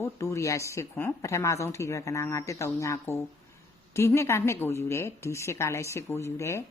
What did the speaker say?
2ရီ8ခွန်ပထမဆုံးထီရွယ်ကနာက139ဒီနှစ်က2ကိုယူတယ်ဒီ8ကလည်း8ကိုယူတယ်။